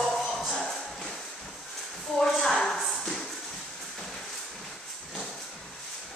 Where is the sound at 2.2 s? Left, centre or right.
Centre.